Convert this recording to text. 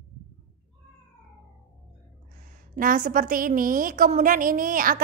Nah, seperti ini. Kemudian ini akan